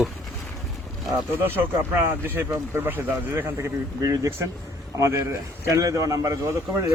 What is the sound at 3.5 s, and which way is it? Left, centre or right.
Speech, right.